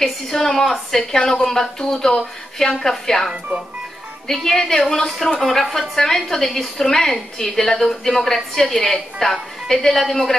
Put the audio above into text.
Che si sono mosse e che hanno combattuto fianco a fianco. Richiede un rafforzamento degli strumenti della democrazia diretta e della democrazia.